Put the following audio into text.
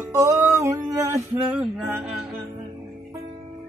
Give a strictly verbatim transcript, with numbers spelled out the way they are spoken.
Oh, na, na, na.